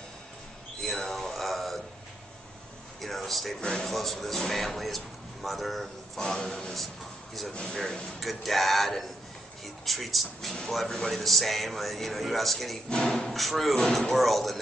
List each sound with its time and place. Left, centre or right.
0.8 s a sound: centre
3.0 s a sound: centre
3.6 s speech: centre
8.2 s speech: centre
12.9 s speech: centre
13.3 s speech: centre